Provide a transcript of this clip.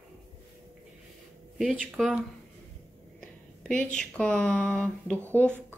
Печка, духовка.